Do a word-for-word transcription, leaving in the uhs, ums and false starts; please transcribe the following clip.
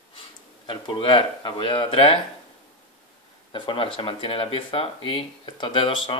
El pulgar apoyado atrás, de forma que se mantiene la pieza, y estos dedos son